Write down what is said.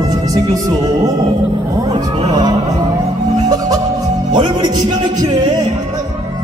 잘생겼어. 좋아. 얼굴이 기가 막히네.